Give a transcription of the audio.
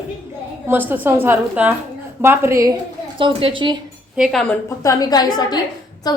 मस्त संसार होता. बापरे, चौथ्याची हे कामन फक्त आम्ही गायीसाठी.